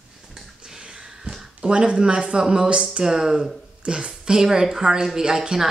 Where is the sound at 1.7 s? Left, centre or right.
Right.